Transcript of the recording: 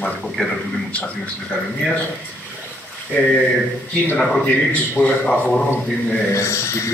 Κέντρο του Δήμου της Αθήνας της Ακαδημίας. Κείμενα προκηρύξεις που αφορούν την συγκεκριμένη.